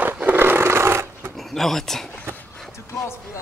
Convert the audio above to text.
No, what? Too close.